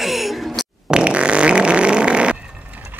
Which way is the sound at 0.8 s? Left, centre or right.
Centre.